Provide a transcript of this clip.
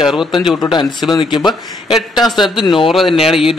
65 വോട്ടോട്ട് അൻസിബ നിൽക്കുമ്പോൾ എട്ടാം സ്ഥാനത്ത് നോറ തന്നെയാണ്. ഈ